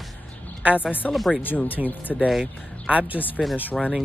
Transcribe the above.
As I celebrate Juneteenth today, I've just finished running.